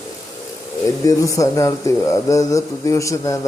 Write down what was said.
എതിർ സ്ഥാനാർത്ഥികൾ, അതായത് പ്രതിപക്ഷ നേതാവ്.